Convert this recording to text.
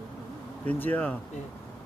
벤지야. 예.